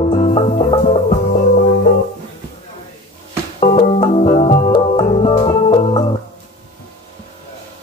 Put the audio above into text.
(no speech)